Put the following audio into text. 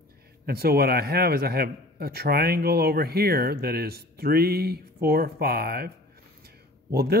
And so what I have is I have a triangle over here that is 3, 4, 5. Well, this